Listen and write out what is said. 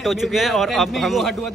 हो चुके हैं और अब हम।